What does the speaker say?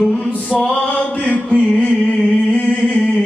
صادقين.